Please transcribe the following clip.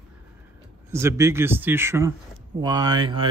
The biggest issue why I